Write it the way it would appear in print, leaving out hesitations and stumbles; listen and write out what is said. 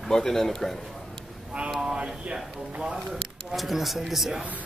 Bartender and the crime. Yeah, a lot of the Chicken I said this.